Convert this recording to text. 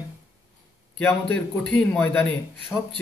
কিয়ামতের কঠিন ময়দানে সবচেয়ে